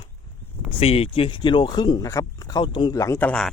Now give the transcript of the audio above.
4 กิโลครึ่งนะครับ เข้าตรงหลังตลาด